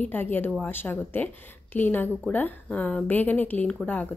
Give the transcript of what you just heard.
ನೀಟಾಗಿ ಅದು ವಾಶ್ ಆಗುತ್ತೆ, ಕ್ಲೀನಾಗೂ ಕೂಡ ಬೇಗನೆ ಕ್ಲೀನ್ ಕೂಡ ಆಗುತ್ತೆ.